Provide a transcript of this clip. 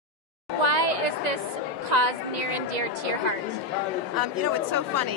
Why is this cause near and dear to your heart? You know, it's so funny.